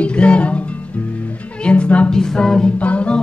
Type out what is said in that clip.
Gdera, więc napisali panowie.